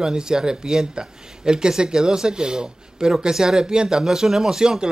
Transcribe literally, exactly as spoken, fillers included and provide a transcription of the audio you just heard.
Y se arrepienta. El que se quedó, se quedó. Pero que se arrepienta. No es una emoción que